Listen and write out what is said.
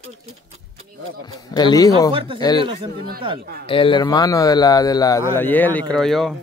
El hijo, el hermano de la Yeli, creo yo.